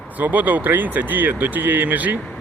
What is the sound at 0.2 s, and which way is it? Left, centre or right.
Speech, right.